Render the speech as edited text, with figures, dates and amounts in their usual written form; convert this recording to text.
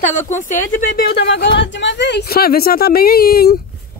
Tava com sede e bebeu, dá uma golada de uma vez. Vai ver se ela tá bem aí, hein?